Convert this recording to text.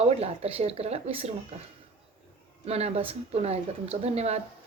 आवडला तर शेअर करायला विसरू नका. मनापासून पुन्हा एकदा तुमचा धन्यवाद.